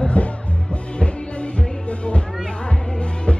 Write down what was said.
Baby, let me take you for a ride.